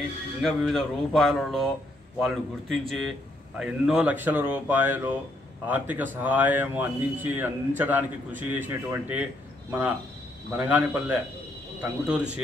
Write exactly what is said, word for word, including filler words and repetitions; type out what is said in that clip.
ఇంకా వివిధ రూపాలలో వాళ్ళను గుర్తించి ఎన్నో లక్షల రూపాయలు ఆర్థిక సహాయం అందించి అందించడానికి కృషి చేసినటువంటి మన బనగానిపల్లె టంగుటూరు.